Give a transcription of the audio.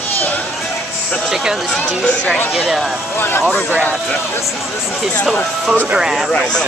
Check out this dude trying to get an autograph. His little photograph.